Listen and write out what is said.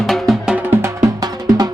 (no speech)